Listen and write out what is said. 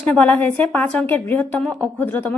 বলা হয়েছে 5 অঙ্কের বৃহত্তম ও ক্ষুদ্রতম।